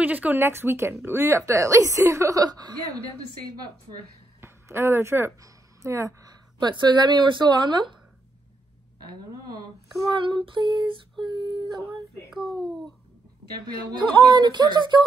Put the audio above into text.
We just go next weekend. We have to at least save up. Yeah, we'd have to save up for another trip. Yeah. But so does that mean we're still on, Mom? I don't know. Come on, Mom, please, please. I want to go. Come Gabrielle, what would you on, you can't just go.